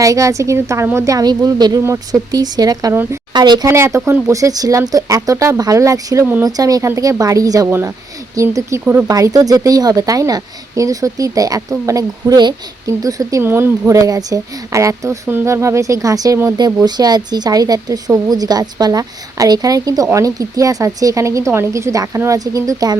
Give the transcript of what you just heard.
জায়গা আছে, কিন্তু তার মধ্যে আমি বলব বেলুড় মঠ সত্যিই সেরা। কারণ আর এখানে এতক্ষণ বসেছিলাম তো এতটা ভালো লাগছিল, মনে হচ্ছে আমি এখান থেকে বাড়ি যাব না, কিন্তু কি করবো, বাড়ি তো যেতেই হবে তাই না? কিন্তু সত্যিই তাই, এত মানে ঘুরে কিন্তু সত্যি মন ভরে গেছে। আর এত সুন্দরভাবে সেই ঘাসের মধ্যে বসে আছি, চারিধারে সবুজ গাছপালা। আর এখানে কিন্তু অনেক ইতিহাস আছে, এখানে কিন্তু অনেক কিছু দেখানোর আছে, কিন্তু।